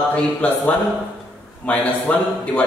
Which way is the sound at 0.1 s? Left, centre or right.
Centre.